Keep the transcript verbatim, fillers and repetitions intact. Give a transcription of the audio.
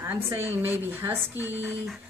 I'm saying maybe husky.